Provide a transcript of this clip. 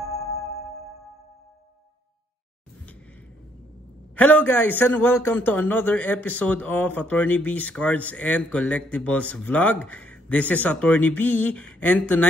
Hello guys, and welcome to another episode of Attorney B's Cards and Collectibles Vlog. This is Attorney B, and tonight